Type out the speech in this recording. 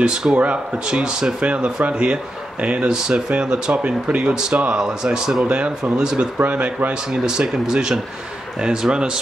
To score up, but she's found the front here and has found the top in pretty good style as they settle down from Elizabeth Bromack racing into second position as runners